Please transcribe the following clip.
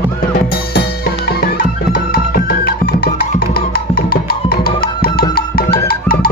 (no speech)